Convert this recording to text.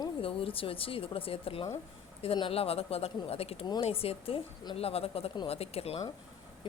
இதை உரித்து வச்சு இது கூட சேர்த்துடலாம். இதை நல்லா வதக்கு வதக்குன்னு வதக்கிட்டு மூணையும் சேர்த்து நல்லா வதக்கு வதக்குன்னு வதக்கிடலாம்.